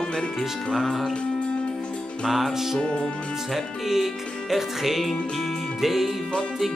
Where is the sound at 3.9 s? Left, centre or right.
Centre.